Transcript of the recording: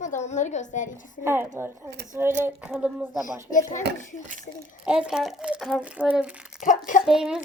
Da onları göster ikisini. Evet, doğru kanka. Şöyle kalıbımızda başka bir şey. Ya kanka, şu ikisini. Evet kanka, böyle şeyimiz.